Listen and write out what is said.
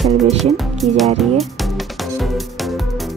Celebration की जा रही है।